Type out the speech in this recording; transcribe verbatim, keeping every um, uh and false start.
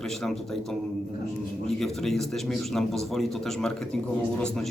Podkreślam tutaj tą mm, ligę, w której jesteśmy, już nam pozwoli to też marketingowo urosnąć.